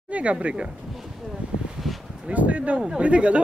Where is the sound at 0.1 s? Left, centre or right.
Right.